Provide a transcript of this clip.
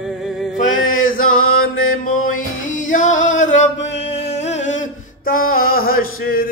फैज़ान मोई या रब ता हश्र।